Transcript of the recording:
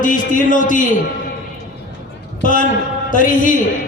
स्थिर नव्हती, पण तरीही.